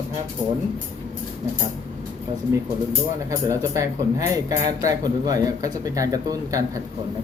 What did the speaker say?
ภาพขน นะครับเราจะมีขนหลุดร่วงนะครับ เดี๋ยวเราจะแปรงขนให้การแปรงขนบ่อยๆก็จะเป็นการกระตุ้นการผลัดขนนะ